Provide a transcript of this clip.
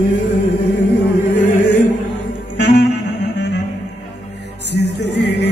Sizlerin.